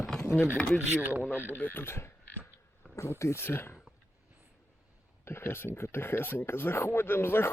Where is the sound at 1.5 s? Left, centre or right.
Left.